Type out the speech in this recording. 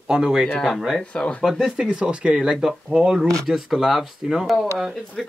On the way to come, right? So, but this thing is so scary. Like the whole roof just collapsed, you know? So, it's